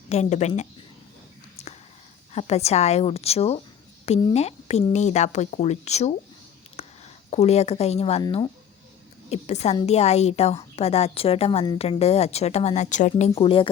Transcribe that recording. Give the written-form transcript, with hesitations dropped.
രണ്ട് പെണ്ണ്. അപ്പം ചായ കുടിച്ചു. പിന്നെ ഇതാ പോയി കുളിച്ചു. കുളിയൊക്കെ കഴിഞ്ഞ് വന്നു. ഇപ്പം സന്ധ്യ ആയി കേട്ടോ. അപ്പോൾ അത് അച്ചുവേട്ടൻ വന്നിട്ടുണ്ട്. അച്ചുവേട്ടൻ വന്ന് അച്ചുവേട്ടന്റെയും കുളിയൊക്കെ.